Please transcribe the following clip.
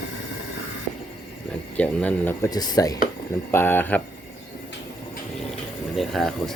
หลังจากนั้นเราก็จะใส่น้ำปลาครับ ไม่ได้ค่าโฆษ